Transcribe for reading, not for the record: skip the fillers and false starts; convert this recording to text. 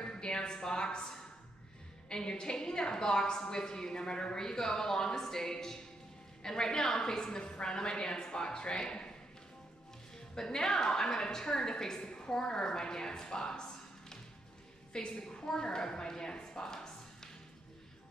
Dance box, and you're taking that box with you no matter where you go along the stage. And right now I'm facing the front of my dance box, right? But now I'm going to turn to face the corner of my dance box. Face the corner of my dance box.